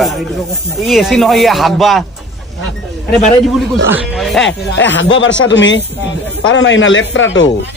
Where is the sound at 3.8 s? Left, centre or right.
Centre.